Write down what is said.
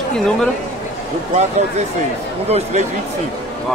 Que número? Do 4 ao 16. 1, 2, 3, 25.